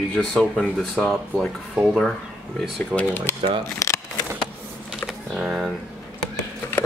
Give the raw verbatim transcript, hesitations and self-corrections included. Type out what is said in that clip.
You just open this up like a folder, basically like that, and